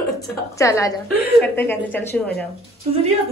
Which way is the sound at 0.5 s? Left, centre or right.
Centre.